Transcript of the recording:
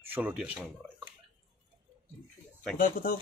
16টি আসনে লড়াই করবে। Thank you. কোথাও কোথাও।